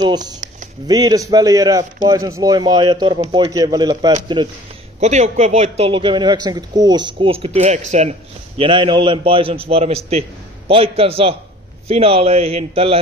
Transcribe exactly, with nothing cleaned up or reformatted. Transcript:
Viides välierä Bisons Loimaa ja Torpan poikien välillä päättynyt kotijoukkueen voittoon lukemin yhdeksänkymmentäkuusi kuusikymmentäyhdeksän ja näin ollen Bisons varmisti paikkansa finaaleihin. Tällä.